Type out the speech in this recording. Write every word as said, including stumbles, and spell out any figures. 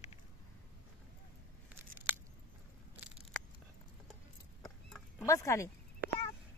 बस खाली.